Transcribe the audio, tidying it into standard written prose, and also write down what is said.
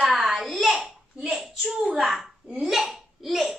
Le, lechuga, le,